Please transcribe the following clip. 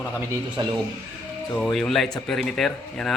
Muna kami dito sa loob. So yung light sa perimeter, yan na.